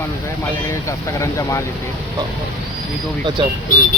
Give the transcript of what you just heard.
माणूस आहे, माझ्याकडे कास्तकारांचा माल येते. मी तो विकतो.